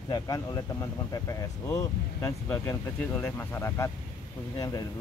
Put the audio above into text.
Dikerjakan oleh teman-teman PPSU dan sebagian kecil oleh masyarakat, khususnya yang dari.